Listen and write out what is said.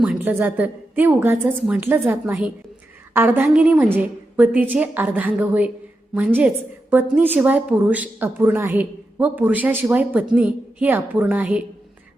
म्हटलं जातं, ते उगाचच म्हटलं जात नाही. अर्धांगिनी म्हणजे पतीचे अर्धांग होय. म्हणजेच पत्नीशिवाय पुरुष अपूर्ण आहे व पुरुषाशिवाय पत्नी ही अपूर्ण आहे.